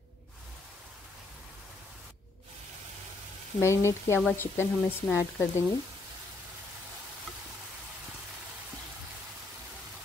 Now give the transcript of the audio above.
Marinate किया हुआ chicken हम इसमें ऐड कर देंगे।